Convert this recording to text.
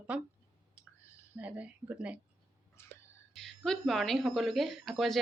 পাম। Bye bye, good night, good morning সকলোকে। আকৌ আজি।